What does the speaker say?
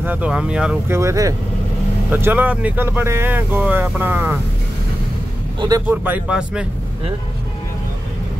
था तो हम यहाँ रुके हुए थे। तो चलो अब निकल पड़े हैं अपना उदयपुर बाईपास में।